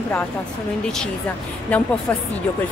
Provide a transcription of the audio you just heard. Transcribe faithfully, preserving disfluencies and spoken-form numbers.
Sono indecisa, dà un po' fastidio quel